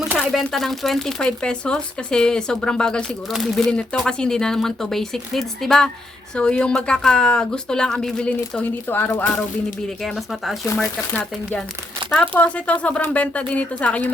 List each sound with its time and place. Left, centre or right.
0.2 s speech: centre
10.0 s speech: centre
12.1 s speech: centre